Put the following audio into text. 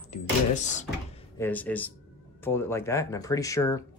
Do this is fold it like that, and I'm pretty sure